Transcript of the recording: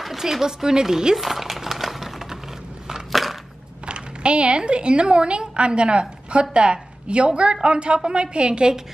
A tablespoon of these. And in the morning, I'm going to put the yogurt on top of my pancake.